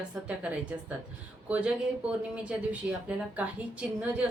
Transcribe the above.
असतात त्या करायच्या असतात. कोजागिरी पौर्णिमेच्या दिवशी आपल्याला काही चिन्ह जे